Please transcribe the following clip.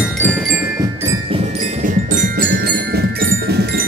(no speech)